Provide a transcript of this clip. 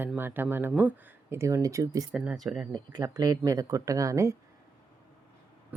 అనమాట మనము. ఇదిగోండి చూపిస్తున్నా చూడండి, ఇట్లా ప్లేట్ మీద కుట్టగానే.